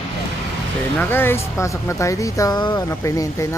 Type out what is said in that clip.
So yun na guys, pasok na tayo dito. Ano pinihintay na?